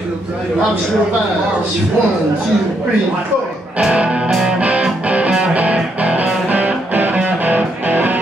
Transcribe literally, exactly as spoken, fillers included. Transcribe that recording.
Optional five. One, two, three, four.